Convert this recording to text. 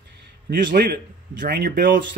And you just leave it. Drain your bilge.